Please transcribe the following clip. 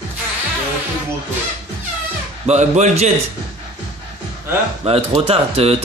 Bah, Boljet. Hein? Bah, trop tard,